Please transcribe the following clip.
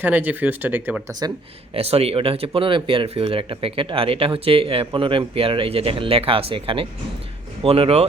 এখানে যে ফিউজটা দেখতে পারতেছেন, সরি ওটা হচ্ছে 15 এম্পিয়ারের ফিউজের একটা প্যাকেট। আর এটা হচ্ছে 15 এম্পিয়ারের, এই যে দেখেন লেখা আছে এখানে 15।